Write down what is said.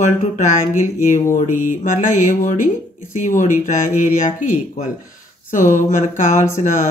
To triangle AOD, మరలా AOD COD ఏరియాకి equal. So మనకు కావాల్సిన